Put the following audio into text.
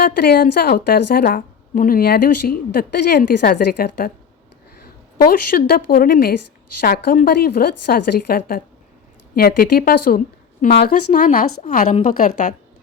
दत्तात्रेयांचा अवतार झाला म्हणून या दिवशी दत्त जयंती साजरी करतात. पौष शुद्ध पौर्णिमेस शाकंभरी व्रत साजरी करतात. या तिथीपासून माघस्नानास आरंभ करतात.